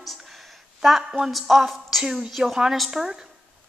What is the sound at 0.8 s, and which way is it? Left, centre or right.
A woman's voice, centre.